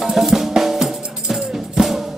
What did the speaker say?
(no speech)